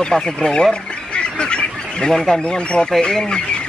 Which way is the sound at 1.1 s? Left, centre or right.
Left.